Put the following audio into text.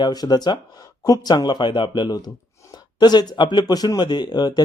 औषधाचा खूप चांगला फायदा आपल्याला होतो. तसेच आपल्या पशूंमध्ये.